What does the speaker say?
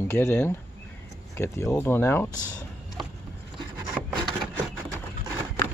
Get in, get the old one out.